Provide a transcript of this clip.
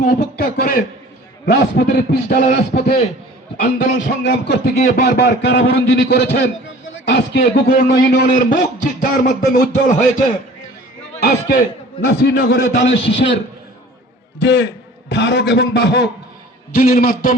উপেক্ষা করে রাজপথের পিচঢালা রাজপথে আন্দোলন সংগ্রাম করতে গিয়ে বারবার কারাবরণ যিনি করেছেন, আজকে গোকর্ণ ইউনিয়নের মুখ যার মাধ্যমে উজ্জ্বল হয়েছে, আজকে নাসিরনগরে ধানের শীষের যে ধারক এবং বাহক যিনির মাধ্যমে।